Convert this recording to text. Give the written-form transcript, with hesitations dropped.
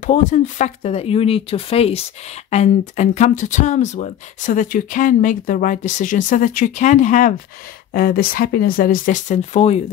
Important factor that you need to face and come to terms with so that you can make the right decision, so that you can have this happiness that is destined for you.